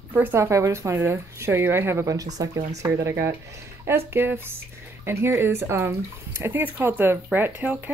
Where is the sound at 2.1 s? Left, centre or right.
Right.